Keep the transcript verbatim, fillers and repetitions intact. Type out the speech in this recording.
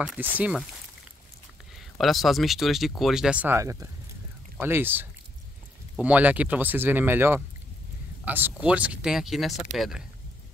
Parte de cima, olha só as misturas de cores dessa ágata. Olha isso. Vou molhar aqui para vocês verem melhor as cores que tem aqui nessa pedra.